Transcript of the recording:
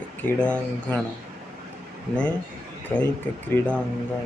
ક્રીડાંગણ.